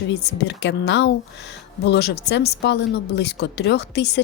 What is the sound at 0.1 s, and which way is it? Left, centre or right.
A woman's voice, left.